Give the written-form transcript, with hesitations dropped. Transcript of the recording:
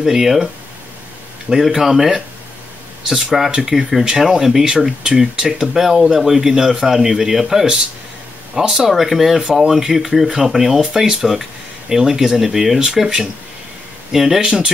Video, leave a comment, subscribe to Q Computer channel, and be sure to tick the bell, that way you get notified of new video posts. Also, I recommend following Q Computer Company on Facebook. A link is in the video description. In addition to